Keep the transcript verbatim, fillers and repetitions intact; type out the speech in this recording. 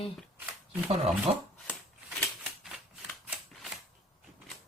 심판을 안 봐?